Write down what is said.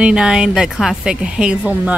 99, the classic hazelnut.